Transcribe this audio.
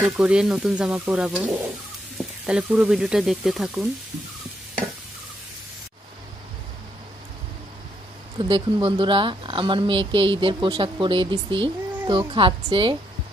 করিয়ে নতুন জামা পরাবো। তাহলে পুরো ভিডিওটা দেখতে থাকুন। তো দেখুন বন্ধুরা, আমার মেয়েকে ঈদের পোশাক পরিয়ে দিছি, তো খাচ্ছে।